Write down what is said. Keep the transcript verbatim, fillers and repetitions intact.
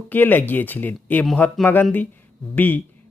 K লাগিয়েছিলেন? A Mahatma Gandhi, B.